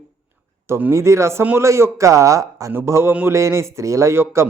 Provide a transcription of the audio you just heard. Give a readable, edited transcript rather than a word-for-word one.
9 రసముల యొక్క అనుభవము లేని స్త్రీల యొక్క.